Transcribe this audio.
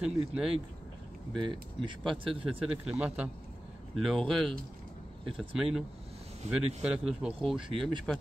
להתנהג במשפט צדק של צדק למטה, לעורר את עצמנו ולהתפלל לקדוש ברוך הוא שיהיה משפט.